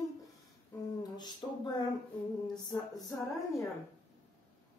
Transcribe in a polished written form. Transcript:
Чтобы заранее.